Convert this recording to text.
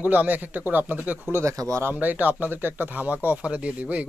এগুলো আমি এক একটা করে আপনাদেরকে খুলে দেখাবো। আর আমরা এটা আপনাদেরকে একটা ধামাকা অফারে দিয়ে দিব।